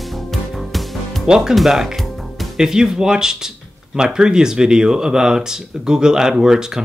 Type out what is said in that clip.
Welcome back. If you've watched my previous video about Google AdWords